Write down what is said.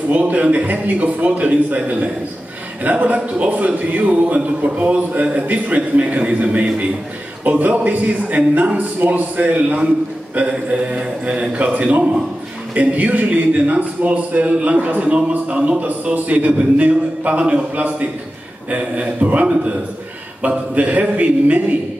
Water and the handling of water inside the lens. And I would like to offer to you and to propose a different mechanism maybe. Although this is a non-small cell lung carcinoma, and usually the non-small cell lung carcinomas are not associated with paraneoplastic parameters, but there have been many